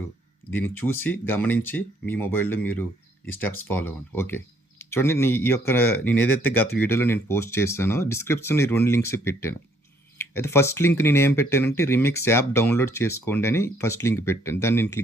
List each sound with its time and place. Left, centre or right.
0.7 s speech: centre